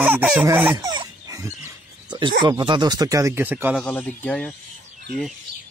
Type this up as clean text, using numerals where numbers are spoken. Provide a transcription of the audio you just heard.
के समय में। तो इसको पता दोस्तों क्या दिख गया, काला काला दिख गया ये।